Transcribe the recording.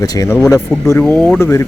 ചെയ്യുന്നത്. അതുപോലെ ഫുഡ് ഒരുപാട് പേര്.